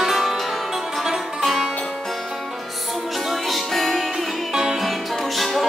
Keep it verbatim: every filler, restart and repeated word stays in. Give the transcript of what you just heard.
Somos dois gritos.